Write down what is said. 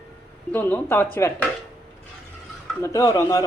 ഇതൊന്ന് തിളച്ച് വരട്ടെ. എന്നിട്ട് ഓരോന്നോരോന്നായിട്ട്.